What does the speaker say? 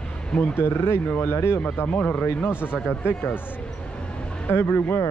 Monterrey, Nuevo Laredo, Matamoros, Reynosa, Zacatecas. Everywhere.